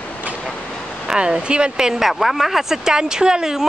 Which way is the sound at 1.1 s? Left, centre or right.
Centre.